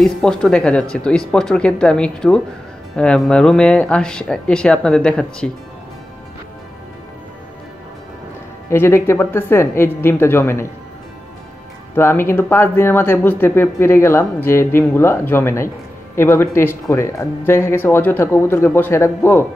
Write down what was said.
স্পষ্ট দেখা যাচ্ছে। তো স্পষ্টর ক্ষেত্রে আমি একটু রুমে এসে আপনাদের দেখাচ্ছি। এই যে দেখতে পারতেছেন, এই ডিমটা জমে নাই। তো আমি কিন্তু 5 দিনের মাথায় বুঝতে পেরে গেলাম যে ডিমগুলো জমে নাই, এভাবে টেস্ট করে। আর দেখা গেছে অযথা কবুতরকে বসায় রাখবো।